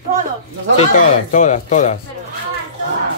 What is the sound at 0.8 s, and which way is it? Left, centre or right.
Speech, left.